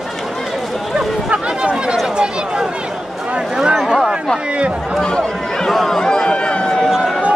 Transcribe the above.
Avanti, avanti, avanti!